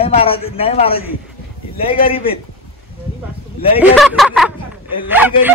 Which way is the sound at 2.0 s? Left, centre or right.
Centre.